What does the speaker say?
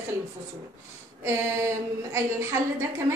الفصول. الحل ده كمان.